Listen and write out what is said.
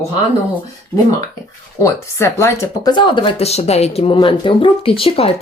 Поганого немає. От, все, плаття показала. Давайте ще деякі моменти обробки. Чекайте.